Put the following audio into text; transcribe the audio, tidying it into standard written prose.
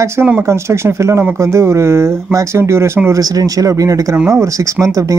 Maximum நம்ம construction ஃபீல்டில் நமக்கு வந்து ஒரு மேக்ஸிமம் டியூரேஷன் ஒரு ரெசிடென்ஷியல் அப்படின்னு எடுக்கிறோம்னா ஒரு 6 மந்த் அப்படிங்கிற.